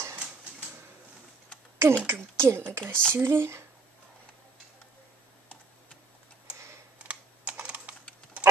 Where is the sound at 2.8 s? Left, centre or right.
Centre.